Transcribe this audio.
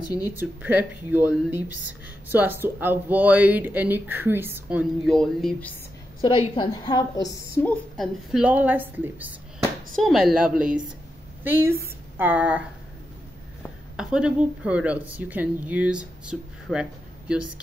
You need to prep your lips so as to avoid any crease on your lips, so that you can have a smooth and flawless lips. So my lovelies, these are affordable products you can use to prep your skin.